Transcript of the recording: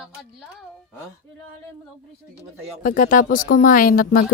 Pagkatapos kumain at mag